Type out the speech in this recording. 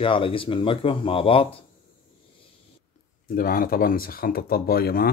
على جسم المكوى مع بعض. ده معانا طبعا سخنت الطبة يا جماعة.